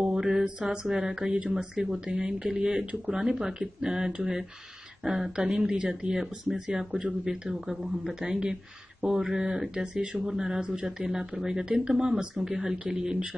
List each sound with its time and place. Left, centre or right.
0.0 s mantra: centre
0.7 s speech: centre
5.8 s speech: right
6.1 s speech: centre
8.1 s speech: centre